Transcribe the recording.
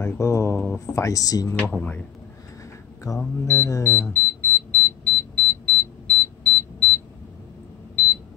係嗰個快線個紅嚟。咁咧。